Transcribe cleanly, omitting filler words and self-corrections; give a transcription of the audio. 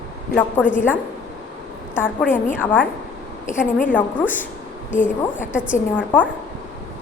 Lock করে দিলাম। তারপরে আমি আবার এখানে আমি লং ক্রুশ দিয়ে দেবো একটা চেন নেওয়ার পর।